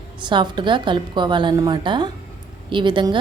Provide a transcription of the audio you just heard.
సాఫ్ట్గా కలుపుకోవాలన్నమాట. ఈ విధంగా.